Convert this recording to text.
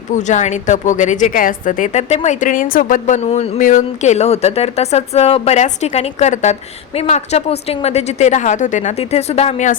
पूजा आणि तप वगैरे जे काय असतं ते, तर ते मैत्रिणींसोबत बनवून मिळून केलं होतं. तर तसंच बऱ्याच ठिकाणी करतात. मी मागच्या पोस्टिंगमध्ये जिथे राहत होते ना, तिथे सुद्धा आम्ही.